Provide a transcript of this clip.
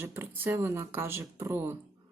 Про це вона каже про.